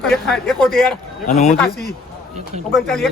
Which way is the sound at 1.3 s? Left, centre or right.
Left.